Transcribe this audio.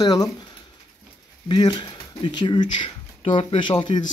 Sayalım. 1, 2, 3, 4, 5, 6, 7,